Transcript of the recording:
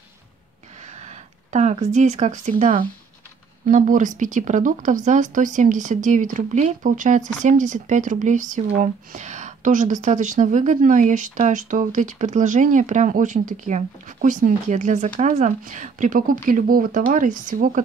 Так, здесь, как всегда, набор из 5 продуктов за 179 рублей, получается 75 рублей всего. Тоже достаточно выгодно. Я считаю, что вот эти предложения прям очень такие вкусненькие для заказа. При покупке любого товара из всего